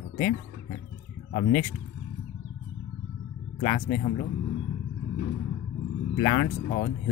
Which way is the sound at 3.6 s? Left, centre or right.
Centre.